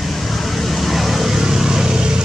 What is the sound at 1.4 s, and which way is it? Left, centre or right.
Vehicle, right.